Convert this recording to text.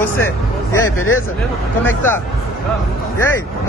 Você? E aí, beleza? Como é que tá? E aí?